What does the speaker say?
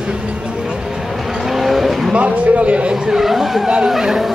Much earlier entry. Look at that.